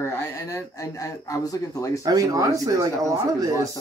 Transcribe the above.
I was looking at the Legacy. I mean, honestly, like a lot of this.